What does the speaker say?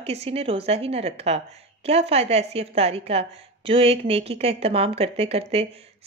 किसी ने रोज़ा ही न रखा। क्या फ़ायदा ऐसी अफ्तारी का जो एक नेकी का अहतमाम करते करते।